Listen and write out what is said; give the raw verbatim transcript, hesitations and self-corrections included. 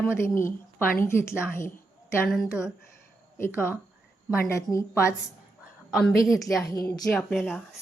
मध्ये मी पाणी घेतलं आहे. त्यानंतर एका भांड्यात मी पाच आंबे घेतले आहे, जे आपल्याला.